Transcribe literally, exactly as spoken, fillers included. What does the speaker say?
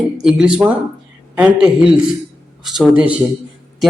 ઇંગ્લિશમાં ant hills શોધે છે.